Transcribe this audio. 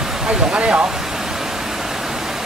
爱用按呢哦。